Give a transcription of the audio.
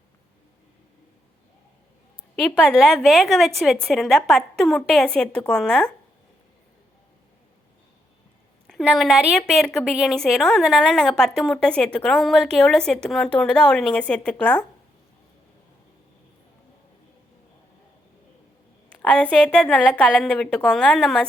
இப்போ அதில் வேக வச்சு வச்சுருந்த 10 முட்டையை சேர்த்துக்கோங்க. நாங்கள் நிறைய பேருக்கு பிரியாணி செய்கிறோம், அதனால் நாங்கள் 10 முட்டை சேர்த்துக்கிறோம். உங்களுக்கு எவ்வளோ சேர்த்துக்கணும்னு தோணுதோ அவ்வளோ நீங்கள் சேர்த்துக்கலாம். அதை சேர்த்து அது நல்லா கலந்து விட்டுக்கோங்க. அந்த